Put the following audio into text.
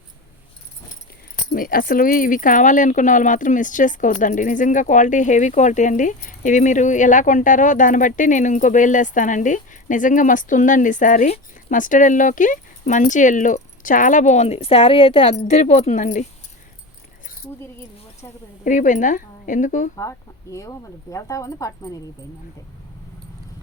అసలు ఇవి కావాలి అనుకున్న వాళ్ళు మాత్రం మిస్ చేసుకోవద్దండి. నిజంగా quality heavy quality అండి. ఇవి మీరు ఎలా కొంటారో దాన్ని బట్టి నేను ఇంకో బేల్ తెస్తానండి. నిజంగా మస్తు ఉందండి శారీ. మస్టర్డ్ ఎల్లోకి మంచి ఎల్లో, చాలా బాగుంది శారీ అయితే, అద్దరిపోతుందండి. తిరిగి వచ్చాక పెడదు. ఇరిగిపోయిందా? ఎందుకు? పాట్ ఏమో మరి, వెళ్తా ఉంది, పాట్ మని ఇరిగిపోయింది అంతే.